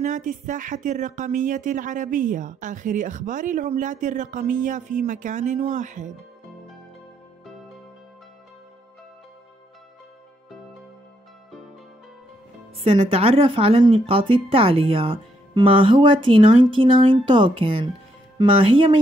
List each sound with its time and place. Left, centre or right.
0.0 s speech: right
12.8 s speech: right